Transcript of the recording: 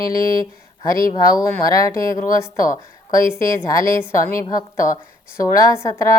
हरिभाऊ मराठे गृहस्थ, कैसे झाले स्वामी भक्त. 16-17.